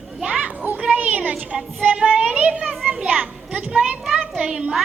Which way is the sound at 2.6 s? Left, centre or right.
Centre.